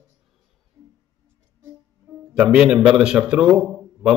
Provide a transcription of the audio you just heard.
También en verde chartreuse.